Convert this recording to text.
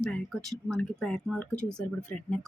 Back వచ్చి మనకి back వరకు చూసారు. ఇప్పుడు ఫ్రంట్ నెక్.